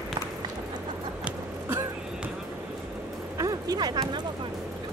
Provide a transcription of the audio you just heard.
อ่ะพี่ถ่ายทันนะบอกก่อน